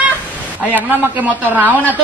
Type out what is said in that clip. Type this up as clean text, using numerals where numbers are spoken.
Hayangna make motor naon atuh?